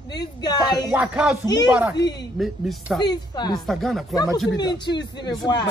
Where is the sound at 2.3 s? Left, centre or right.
Centre.